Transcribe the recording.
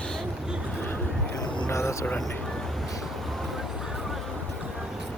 ఉండదో చూడండి.